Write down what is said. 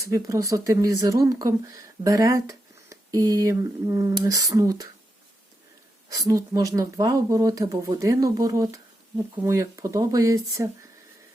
Собі просто тим візерунком берет і снуд. Снуд можна в два обороти або в один оборот, ну, кому як подобається.